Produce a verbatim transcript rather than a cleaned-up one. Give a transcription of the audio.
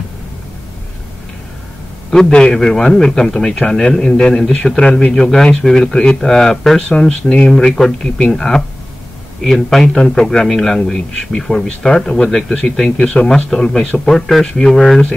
Good day everyone, welcome to my channel. And then in this tutorial video guys, we will create a person's name record keeping app in Python programming language. Before we start, I would like to say thank you so much to all my supporters, viewers,